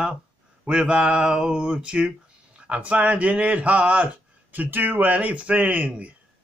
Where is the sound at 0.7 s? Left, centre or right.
Right.